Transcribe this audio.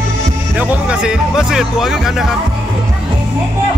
เดี๋ยวผมก็สิมาซื้อตั๋วคือกันนะครับ